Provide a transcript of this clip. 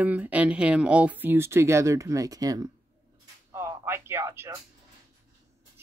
And him all fused together to make him. Oh, I gotcha.